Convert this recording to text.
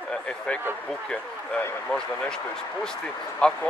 Efekat buke možda nešto ispusti. Ako